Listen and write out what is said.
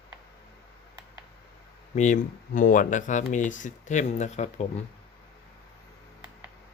มีหมวดนะครับ มี System นะครับผม